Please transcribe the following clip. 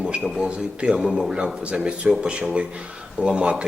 Можна було зайти, а ми, мовляв, замість цього почали ламати.